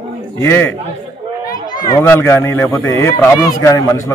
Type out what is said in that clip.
ఏ రోగాలు కానీ లేకపోతే ఏ ప్రాబ్లమ్స్ కానీ మనుషులకు.